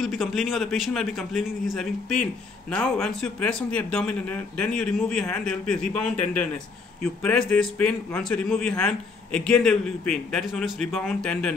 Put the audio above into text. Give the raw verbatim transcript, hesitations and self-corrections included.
Will be complaining, or the patient might be complaining he's having pain. Now once you press on the abdomen and then you remove your hand, there will be rebound tenderness. You press, there is pain. Once you remove your hand, again there will be pain. That is known as rebound tenderness.